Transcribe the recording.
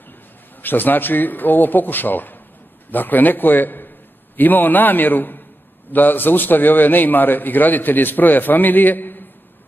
Šta znači ovo pokušalo? Dakle, neko je imao namjeru da zaustavi ove neimare i graditelje iz prve familije.